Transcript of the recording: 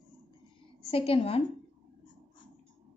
Second one.